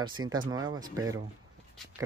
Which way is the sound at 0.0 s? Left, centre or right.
Centre.